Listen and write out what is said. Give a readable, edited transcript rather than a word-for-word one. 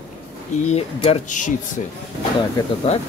и горчицы. Так, это так.